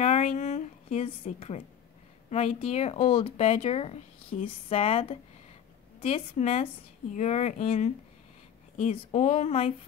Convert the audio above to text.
Sharing his secret. "My dear old badger," he said, "this mess you're in is all my